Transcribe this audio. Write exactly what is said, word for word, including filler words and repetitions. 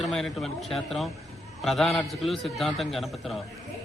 పవిత్రమైనటువంటి క్షేత్రం. ప్రధాన అర్చకులు సిద్ధాంతం గణపతిరావు.